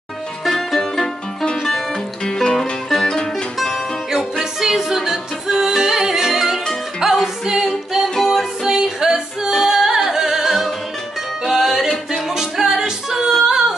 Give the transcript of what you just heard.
Eu preciso de te ver, ausente amor sem razão, para te mostrar as